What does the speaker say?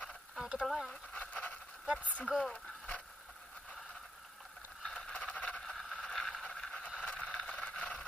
Ayo kita mulai. Let's go.